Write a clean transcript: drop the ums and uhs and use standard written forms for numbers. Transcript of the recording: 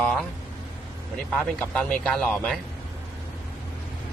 วันนี้ป้าเป็นกัปตันอเมริกาหล่อไหม?